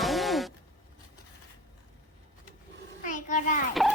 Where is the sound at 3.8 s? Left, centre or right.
Centre.